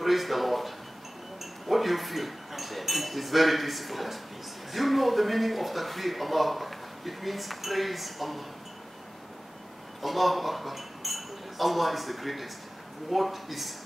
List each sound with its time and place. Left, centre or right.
0.0 s a sound: centre
1.4 s speech: centre
10.0 s speech: centre